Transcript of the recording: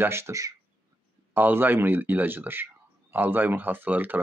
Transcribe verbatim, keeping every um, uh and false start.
İlaçtır. Alzheimer ilacıdır. Alzheimer hastaları tarafından.